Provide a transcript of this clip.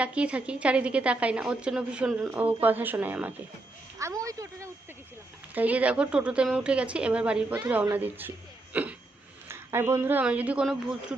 তাকিয়ে থাকি, চারিদিকে তাকাই না, ওর জন্য ভীষণ ও কথা শোনায় আমাকে। আমি ওই টোটোতে উঠতে গেছিলাম। তাই যে দেখো টোটোতে আমি উঠে গেছি, এবার বাড়ির পথে রওনা দিচ্ছি। আর বন্ধুরা, আমার যদি কোনো ভুল ত্রুটি